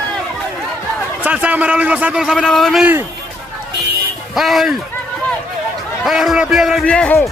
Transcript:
Salsa Merol y Los Santos no sabe nada de mí. ¡Ay! ¡Agarró una piedra el viejo!